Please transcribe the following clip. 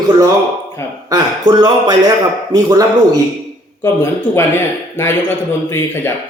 คนร้อง ครับ คนร้องไปแล้วครับ มีคนรับลูกอีก ก็เหมือนทุกวันเนี้ยนายกรัฐมนตรีขยับ